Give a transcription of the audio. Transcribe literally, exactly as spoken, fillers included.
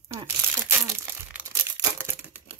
Alright, crack on.